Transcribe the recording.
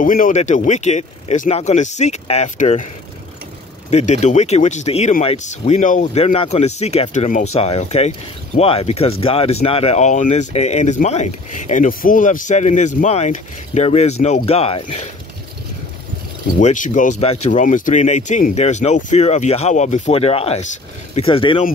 We know that the wicked is not going to seek after the wicked, which is the Edomites. We know they're not going to seek after the Most High, okay? Why? Because God is not at all in his mind. And the fool have said in his mind, there is no God. Which goes back to Romans 3:18. There is no fear of Yahweh before their eyes, because they don't